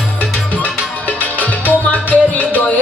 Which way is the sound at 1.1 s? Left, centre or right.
Left.